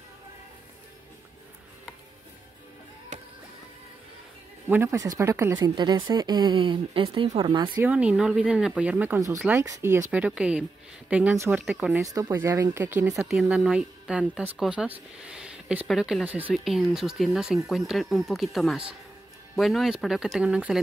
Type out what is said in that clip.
Bueno, pues espero que les interese esta información y no olviden apoyarme con sus likes y espero que tengan suerte con esto, pues ya ven que aquí en esta tienda no hay tantas cosas. Espero que en sus tiendas se encuentren un poquito más. Bueno, espero que tengan un excelente